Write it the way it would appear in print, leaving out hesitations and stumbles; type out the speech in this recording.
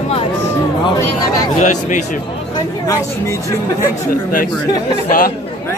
Much. You're welcome. It was nice to meet you. Nice to meet you. Thanks for remembering. Huh?